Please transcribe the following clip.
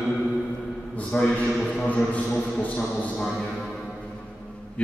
Zdaje się powtarzać znów to samo zdanie.